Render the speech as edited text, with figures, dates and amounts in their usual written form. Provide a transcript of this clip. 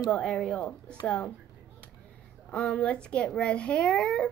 Ariel. So, let's get red hair.